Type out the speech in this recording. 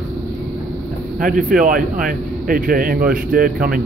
How'd you feel AJ English did coming